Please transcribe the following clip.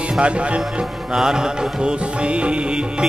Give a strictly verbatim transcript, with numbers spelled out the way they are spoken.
सच, नानक होसी।